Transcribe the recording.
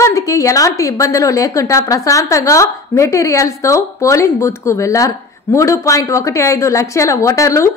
సిబ్బందికి ఎలాంటి ఇబ్బందులు లేకుండా ప్రశాంతంగా మెటీరియల్స్ తో పోలింగ్ బూత్ కు వెళ్లారు. 3.15 లక్షల ఓటర్లు.